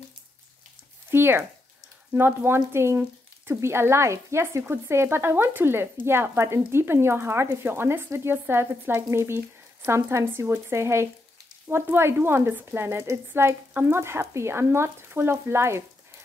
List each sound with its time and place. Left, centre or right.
1.1 s speech: right